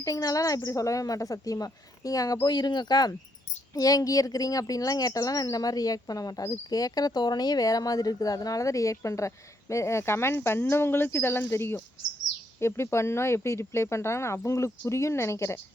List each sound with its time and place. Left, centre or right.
0.0 s speech: left
3.8 s speech: left